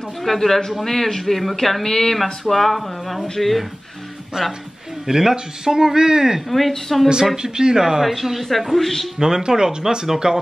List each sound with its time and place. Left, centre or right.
0.2 s speech: centre
4.4 s speech: right
5.0 s speech: centre
6.9 s speech: centre
7.4 s speech: right
8.0 s speech: centre
9.2 s speech: right